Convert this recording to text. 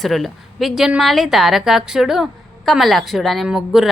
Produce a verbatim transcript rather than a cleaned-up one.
విద్యున్మాలి, తారకాక్షుడు, కమలాక్షుడు అనే ముగ్గురు.